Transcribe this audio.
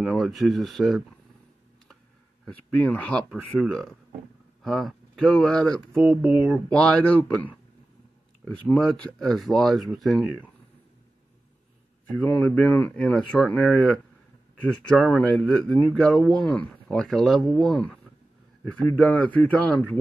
You know what Jesus said? It's being hot pursuit of. Huh? Go at it full bore, wide open, as much as lies within you. If you've only been in a certain area, just germinated it, then you've got a 1, like a level 1. If you've done it a few times,